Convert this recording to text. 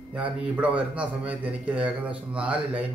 ഞാൻ ഇവിടെ വരുന്ന സമയത്ത് എനിക്ക് ഏകദേശം 4 ലൈൻ.